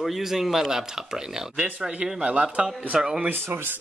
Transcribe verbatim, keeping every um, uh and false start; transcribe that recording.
We're using my laptop right now. This right here, my laptop, is our only source.